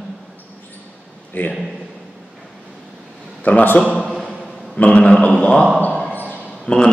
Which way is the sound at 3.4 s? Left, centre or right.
Left.